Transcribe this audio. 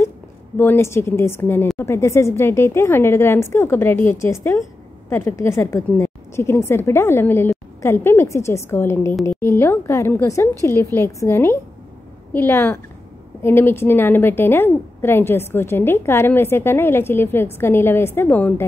Boneless chicken తీసుకున్నాను. ఒక పెద్ద సైజ్ బ్రెడ్ అయితే 100 గ్రామ్స్కి ఒక బ్రెడ్ యూజ్ చేస్తే పర్ఫెక్ట్గా సరిపోతుంది. చికెన్కి సరిపడా అల్లం వెల్లుల్లి కలిపి మిక్సీ చేసుకోవాలండి. దీనిలో కారం కోసం చిల్లీ ఫ్లేక్స్ కానీ ఇలా ఎండుమిర్చిని నానబెట్టైనా గ్రైండ్ చేసుకోవచ్చండి. కారం వేసే కన్నా ఇలా చిల్లీ ఫ్లేక్స్ కానీ ఇలా వేస్తే బాగుంటాయి.